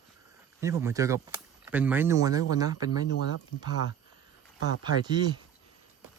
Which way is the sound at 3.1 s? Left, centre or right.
Left.